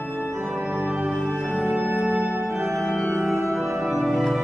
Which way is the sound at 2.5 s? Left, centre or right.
Centre.